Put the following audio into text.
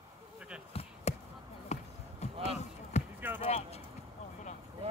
Okay. He's got a ball.